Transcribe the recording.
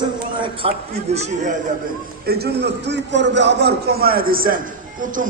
মনে হয় খাটনি বেশি হয়ে যাবে, এই জন্য দুই পর্বে আবার কমায় দিছেন। প্রথম।